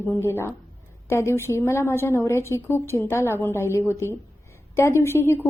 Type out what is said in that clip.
निघून गेला. त्या दिवशी मला माझ्या नवऱ्याची खूप चिंता लागून राहिली होती. त्या दिवशीही खूप.